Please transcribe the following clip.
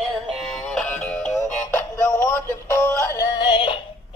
Don't want you for a night.